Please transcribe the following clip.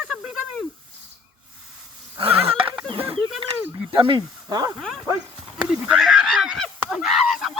সব vitamin. Vitamin. Vitamin, হ্যাঁ, ওই এডি ভিটামিন।